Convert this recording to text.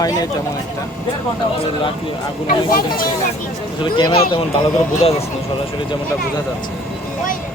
হয় নাই তেমন একটা, তারপরে লাকড়ি আগুন অনেক উঠেছে। আসলে ক্যামেরা তেমন ভালো করে বোঝা যাচ্ছে না, সরাসরি যেমনটা বোঝা যাচ্ছে।